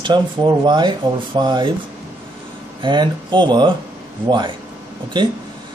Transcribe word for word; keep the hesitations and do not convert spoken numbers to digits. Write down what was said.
Term four y over five and over y. Okay.